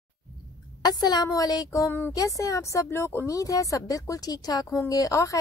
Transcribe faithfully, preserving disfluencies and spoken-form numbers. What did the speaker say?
अस्सलामुअलैकुम, कैसे हैं आप सब लोग? उम्मीद है सब बिल्कुल ठीक ठाक होंगे और।